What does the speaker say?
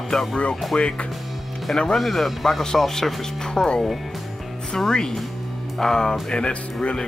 Up real quick, and I'm running the Microsoft Surface Pro 3, and it's really,